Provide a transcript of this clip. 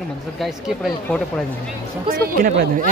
भन्छ गाइस, के पठाइदिनु? फोटो पठाइदिनु भन्छ। किन पठाइदिनु?